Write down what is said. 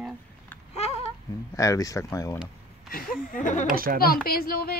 Elviszlek majd holnap. Vasárnap. Van pénz lóvé?